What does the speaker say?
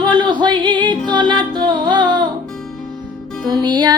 হইত না তো তুমি।